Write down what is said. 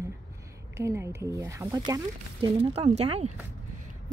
Cây này thì không có chấm cho nên nó có một trái.